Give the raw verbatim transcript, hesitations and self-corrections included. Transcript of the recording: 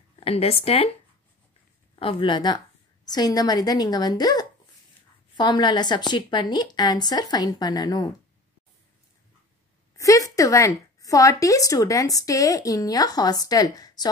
Understand? அவ்வளோதான். So இந்த மாதிரி தான் நீங்கள் வந்து ஃபார்முலாவில் சப்ஸ்டியூட் பண்ணி ஆன்சர் ஃபைண்ட் பண்ணணும். Fifth one, forty students stay in a hostel. So.